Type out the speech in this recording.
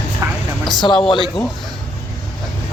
আসসালামু আলাইকুম।